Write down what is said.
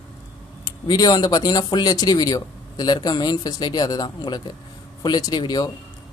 Video வந்து பார்த்தீங்கன்னா full HD video. இதில் இருக்க மெயின் ஃபெசிலிட்டி அதுதான் உங்களுக்கு, full HD video.